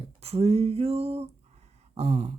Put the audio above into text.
분류.